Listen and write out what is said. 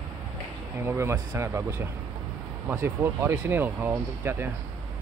Ini mobil masih sangat bagus ya. Masih full orisinil kalau untuk catnya.